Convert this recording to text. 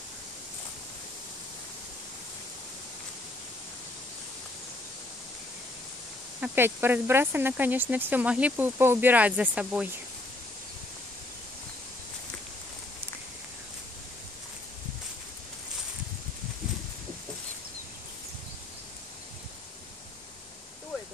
Опять поразбрасано, конечно, все. Могли бы поубирать за собой.